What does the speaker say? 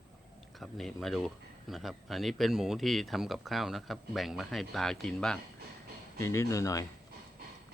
ครับนี่มาดูนะครับ อันนี้เป็นหมูที่ทำกับข้าวนะครับ แบ่งมาให้ปลากินบ้าง นิดๆหน่อยๆ